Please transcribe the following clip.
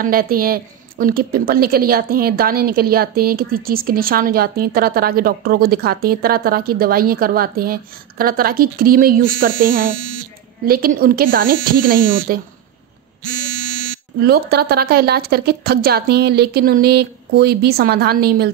रहते हैं, उनके पिंपल निकल जाते हैं, दाने निकल जाते हैं, किसी चीज़ के निशान हो जाते हैं। तरह तरह के डॉक्टरों को दिखाते हैं, तरह तरह की दवाइयाँ करवाते हैं, तरह तरह की क्रीमें यूज़ करते हैं, लेकिन उनके दाने ठीक नहीं होते। लोग तरह तरह का इलाज करके थक जाते हैं, लेकिन उन्हें कोई भी समाधान नहीं मिलता।